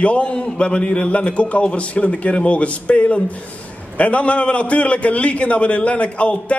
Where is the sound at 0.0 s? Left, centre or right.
Left.